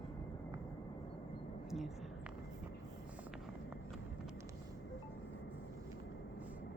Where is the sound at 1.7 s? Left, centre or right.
Centre.